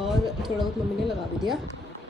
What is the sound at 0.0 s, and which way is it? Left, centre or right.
Speech, centre.